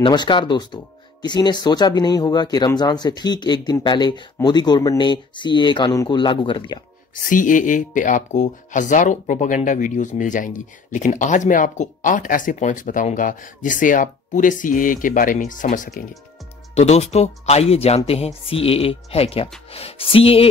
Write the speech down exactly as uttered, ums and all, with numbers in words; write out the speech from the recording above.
नमस्कार दोस्तों, किसी ने सोचा भी नहीं होगा कि रमजान से ठीक एक दिन पहले मोदी गवर्नमेंट ने सी ए ए कानून को लागू कर दिया। सी ए ए पे आपको हजारों प्रोपेगेंडा वीडियोस मिल जाएंगी, लेकिन आज मैं आपको आठ ऐसे पॉइंट्स बताऊंगा जिससे आप पूरे सी ए ए के बारे में समझ सकेंगे। तो दोस्तों आइए जानते हैं सी ए ए है क्या। सी ए ए।